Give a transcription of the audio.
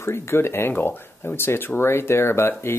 Pretty good angle. I would say it's right there about